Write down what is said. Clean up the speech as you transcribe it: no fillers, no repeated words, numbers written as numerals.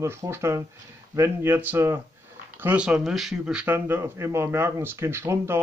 Euch vorstellen, wenn jetzt größere Milchviehbestände auf einmal merken, es ist kein Strom da.